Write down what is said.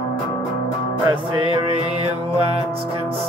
A theory of one's.